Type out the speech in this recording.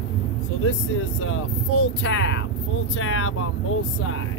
So this is full tab on both sides.